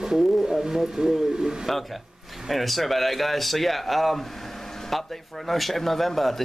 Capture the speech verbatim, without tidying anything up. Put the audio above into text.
Cool, I'm not really into. Okay. Anyway, sorry about that, guys. So yeah, um, update for a No Shave November.